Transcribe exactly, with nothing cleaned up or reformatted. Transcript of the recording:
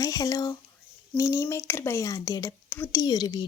Hi hello, mini maker by ആദ്യയുടെ പുതിയൊരു.